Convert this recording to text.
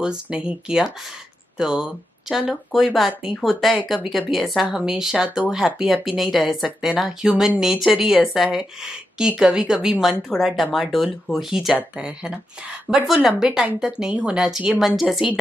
Post नहीं किया। तो चलो कोई बात नहीं, होता है कभी कभी ऐसा, हमेशा तो हैप्पी हैप्पी नहीं रह सकते ना, ह्यूमन नेचर ही ऐसा है कि कभी कभी मन थोड़ा डमाडोल हो ही जाता है, है ना। बट वो लंबे टाइम तक नहीं होना चाहिए। मन जैसे ही